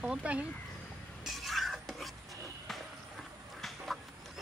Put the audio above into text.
होत है।